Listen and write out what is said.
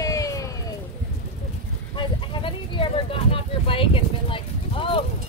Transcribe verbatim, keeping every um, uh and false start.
Has, have any of you ever gotten off your bike and been like, oh,